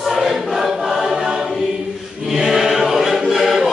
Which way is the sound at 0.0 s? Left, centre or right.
Centre.